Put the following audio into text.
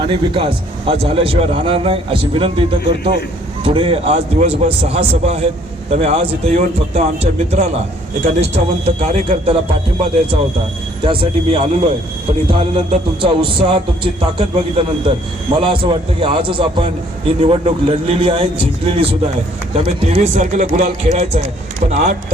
आणि विकास हा झाल्याशिवाय राहणार नाही, अशी विनंती इथं करतो. पुढे आज दिवसभर सहा सभा आहेत, त्यामुळे आज इथे येऊन फक्त आमच्या मित्राला, एका निष्ठावंत कार्यकर्त्याला पाठिंबा द्यायचा होता, त्यासाठी मी आलेलो आहे. पण इथं आल्यानंतर तुमचा उत्साह, तुमची ताकद बघितल्यानंतर मला असं वाटतं की आजच आपण ही निवडणूक लढलेली आहे, जिंकलेली सुद्धा आहे. त्यामुळे 23 तारखेला गुलाल खेळायचा आहे, पण 8.